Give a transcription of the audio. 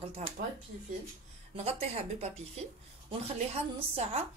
غلطها papier film، نغطيها بال papier film ونخليها نص ساعة.